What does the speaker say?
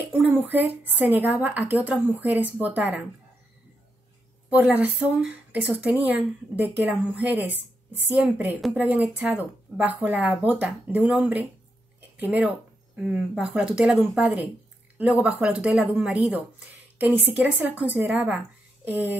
Una mujer se negaba a que otras mujeres votaran, por la razón que sostenían de que las mujeres siempre, siempre habían estado bajo la bota de un hombre, primero bajo la tutela de un padre, luego bajo la tutela de un marido, que ni siquiera se las consideraba.